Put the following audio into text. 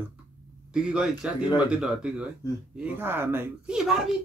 Tikikoik, shatit motindoi tikikoik. Kanai kibar biik.